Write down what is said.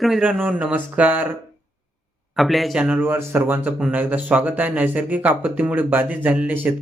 मित्रांनो नमस्कार, आपल्या या चॅनलवर सर्वांचं पुन्हा एकदा स्वागत आहे. नैसर्गिक आपत्तीमुळे बाधित झालेले.